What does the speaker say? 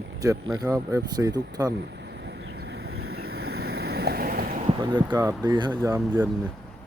7 นะครับ FC ทุกท่าน บรรยากาศดีฮะยามเย็นเนี่ย